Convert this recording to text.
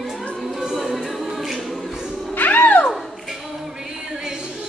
Ow!